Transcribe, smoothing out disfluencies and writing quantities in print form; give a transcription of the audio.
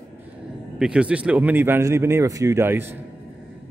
Because this little minivan has only been here a few days.